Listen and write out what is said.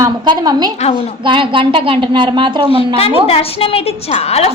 కదా మమ్మీ? అవును. గంట గంటన్నర మాత్రం ఉన్నాము. కానీ దర్శనం అయితే చాలా.